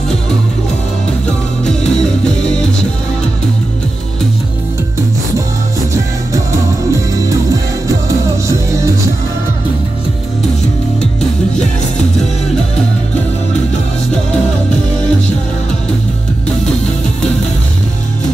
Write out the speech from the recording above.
Głodu i bicia, słodkiego, miłego życia. Jest tyle gór do zdobycia.